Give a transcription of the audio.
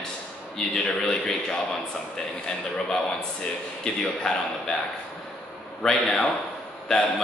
You did a really great job on something, and the robot wants to give you a pat on the back. Right now, that